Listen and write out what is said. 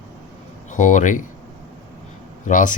ஹோரை, ராசி.